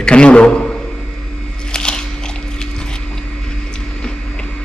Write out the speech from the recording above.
Cannolo.